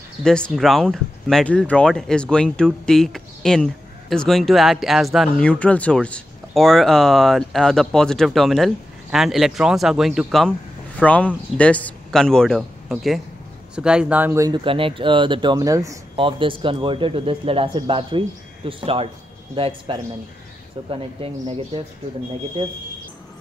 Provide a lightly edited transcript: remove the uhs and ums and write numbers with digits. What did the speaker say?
This ground metal rod is going to take in, is going to act as the neutral source or the positive terminal, and electrons are going to come from this converter. Okay, so guys, now I'm going to connect the terminals of this converter to this lead acid battery to start the experiment. So connecting negative to the negative.